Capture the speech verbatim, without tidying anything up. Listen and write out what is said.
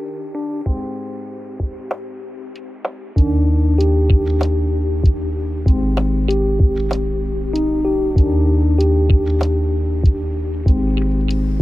(no speech)